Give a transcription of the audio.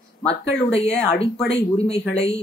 மக்களுடைய அடிப்படை உரிமைகளை.